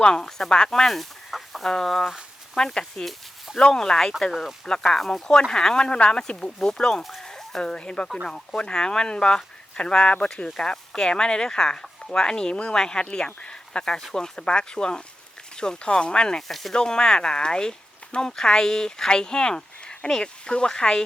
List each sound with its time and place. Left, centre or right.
0.0 s speech: centre
16.5 s speech: centre
16.7 s speech: centre